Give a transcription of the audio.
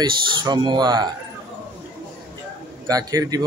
সমুৱা গাখীৰ দিব।